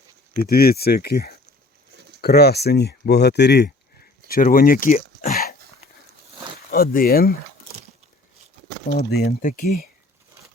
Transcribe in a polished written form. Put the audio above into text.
І дивіться, які красені богатирі, червоняки. Один. Один такий.